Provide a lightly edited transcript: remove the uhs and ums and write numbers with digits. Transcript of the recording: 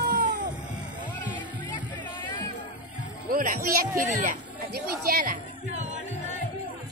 无啦，位遐去哩啦，还是位遮啦。